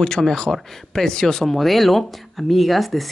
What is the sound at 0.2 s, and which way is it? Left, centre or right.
Speech, centre.